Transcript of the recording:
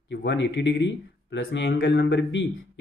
कि 180 degree plus में angle number B.